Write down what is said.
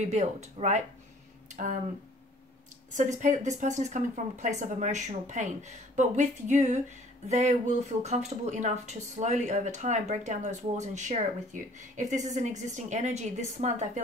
Rebuild, right? So this person is coming from a place of emotional pain, but with you, they will feel comfortable enough to slowly over time break down those walls and share it with you. If this is an existing energy this month, I feel